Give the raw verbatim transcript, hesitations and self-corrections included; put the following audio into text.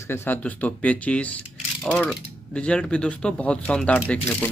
इसके साथ दोस्तों पेचिश और रिजल्ट भी दोस्तों बहुत शानदार देखने को।